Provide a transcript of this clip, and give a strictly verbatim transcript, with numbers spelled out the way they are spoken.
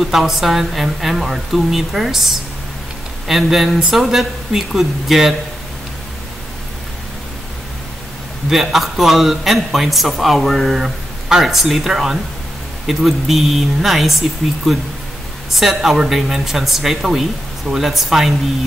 thousand millimeters or two meters. And then so that we could get the actual endpoints of our arcs later on, it would be nice if we could set our dimensions right away. So let's find the